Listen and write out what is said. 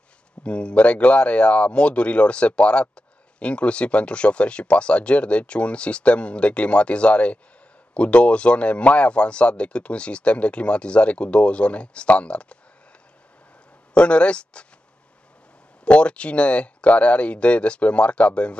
reglare a modurilor separat, inclusiv pentru șofer și pasager, deci un sistem de climatizare cu două zone mai avansat decât un sistem de climatizare cu două zone standard. În rest, oricine care are idee despre marca BMW.